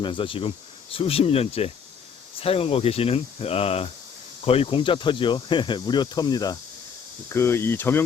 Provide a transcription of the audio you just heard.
면서 지금 수십 년째 사용하고 계시는 거의 공짜 터지요. 무료 터입니다. 이 저명.